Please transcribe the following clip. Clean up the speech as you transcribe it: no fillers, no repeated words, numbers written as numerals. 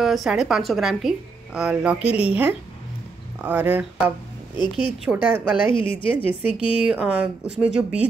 550 ग्राम की लौकी ली है और अब एक ही छोटा वाला ही लीजिए, जिससे कि उसमें जो बीज।